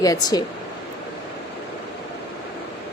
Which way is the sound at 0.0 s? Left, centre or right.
Centre.